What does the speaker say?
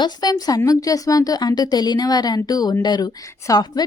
Fame Shanmukh Jaswanth అంటూ తెలియని వారంటూ ఉండరు. సాఫ్ట్వేర్.